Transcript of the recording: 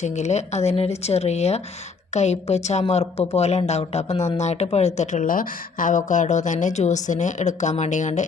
എങ്കിൽ അതിനൊരു ചെറിയ കയ്പ്പ് ചമർപ്പ് പോലെ ഉണ്ടാവും കേട്ടോ. അപ്പോൾ നന്നായിട്ട് പഴുത്തിട്ടുള്ള അവക്കാഡോ തന്നെ ജ്യൂസിന് എടുക്കാൻ വേണ്ടി കണ്ട്.